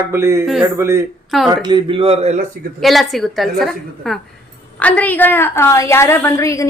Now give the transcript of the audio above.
ಬಲಿ, ಎರಡ್ ಬಲಿ, ಕಾಟ್ಲಿ, ಬಿಲ್ವರ್ ಎಲ್ಲ ಸಿಗುತ್ತೆ. ಎಲ್ಲ ಸಿಗುತ್ತಲ್ಲ ಸರ್? ಅಂದ್ರೆ ಈಗ ಯಾರ ಬಂದ್ರು ಈಗ.